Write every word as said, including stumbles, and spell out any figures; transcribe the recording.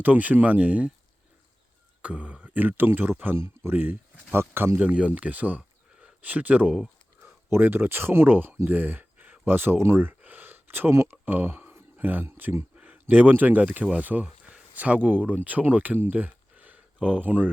통신만이 그 일 등 졸업한 우리 박감정 위원께서 실제로 올해 들어 처음으로 이제 와서 오늘 처음 어 그냥 지금 네 번째인가 이렇게 와서 사구는 처음으로 켰는데 어 오늘.